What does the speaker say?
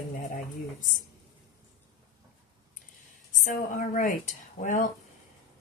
That I use. So, all right, well,